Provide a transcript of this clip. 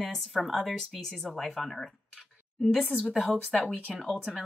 From other species of life on Earth. And this is with the hopes that we can ultimately